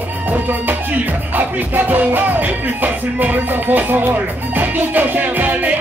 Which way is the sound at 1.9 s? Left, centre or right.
Right.